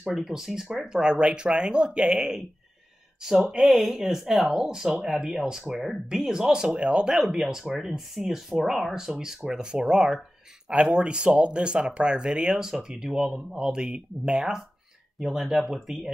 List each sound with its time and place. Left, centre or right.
0.1 s speech: centre
6.7 s speech: right
7.2 s speech: centre
10.7 s speech: right
15.1 s speech: centre